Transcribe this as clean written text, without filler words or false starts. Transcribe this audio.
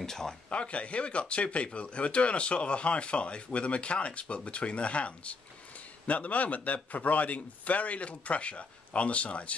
Time. Okay, here we've got two people who are doing a sort of a high five with a mechanics book between their hands. Now at the moment they're providing very little pressure on the sides.